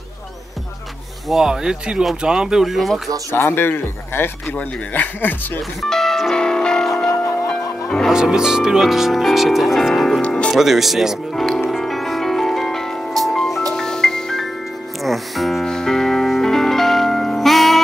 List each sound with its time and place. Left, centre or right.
1.3 s speech: centre
3.3 s speech: left
4.6 s speech: left
5.8 s music: centre
8.1 s speech: centre
10.2 s music: centre
10.5 s music: centre